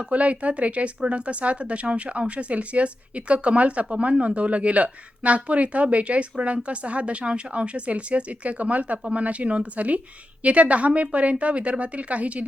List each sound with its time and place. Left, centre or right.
0.1 s speech: right